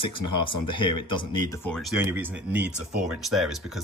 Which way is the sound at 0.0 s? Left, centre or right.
Centre.